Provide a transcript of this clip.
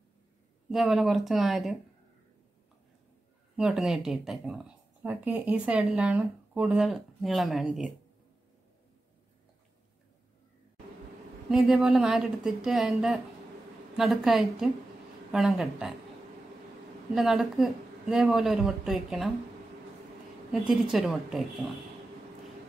ഇതേപോലെ കുറച്ച് നാര് ഇങ്ങോട്ട് നീട്ടിയിട്ടേക്കണം. ബാക്കി ഈ സൈഡിലാണ് കൂടുതൽ നീളം വേണ്ടിയത്. ഇനി ഇതേപോലെ നാരെടുത്തിട്ട് അതിന്റെ നടുക്കായിട്ട് വേണം കെട്ടാൻ. അതിന്റെ നടുക്ക് ഇതേപോലെ ഒരു മുട്ട് വയ്ക്കണം, ഇനി തിരിച്ചൊരു മുട്ട് വയ്ക്കണം.